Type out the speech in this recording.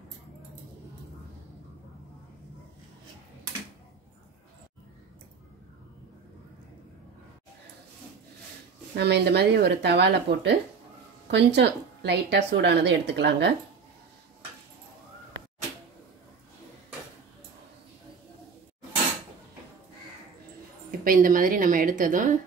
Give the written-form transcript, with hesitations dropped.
நம்ம இந்த மாதிரி ஒரு தவால போட்டு கொஞ்சம் லைட்டாக சூடானதை எடுத்துக்கலாங்க. இப்போ இந்த மாதிரி நம்ம எடுத்ததும்